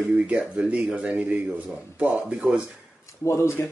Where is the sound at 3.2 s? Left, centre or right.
Left.